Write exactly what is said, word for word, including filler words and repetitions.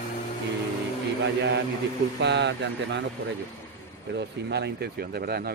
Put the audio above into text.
Y, y vaya mis disculpas de antemano por ello, pero sin mala intención, de verdad. No.